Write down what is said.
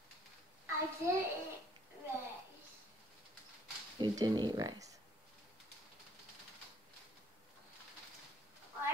I didn't eat rice. You didn't eat rice.